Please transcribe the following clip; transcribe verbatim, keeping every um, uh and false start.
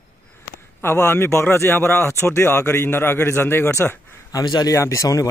अब हामी बग्रा चाहिँ यहाँबाट छोड्दै अगाडि यिनीहरू अगाडि जाँदै गर्छ, हामी चाहिँ अहिले यहाँ बिसाउने।